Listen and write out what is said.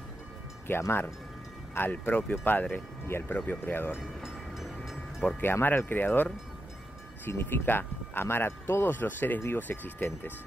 que amar al propio Padre y al propio Creador. Porque amar al Creador significa amar a todos los seres vivos existentes.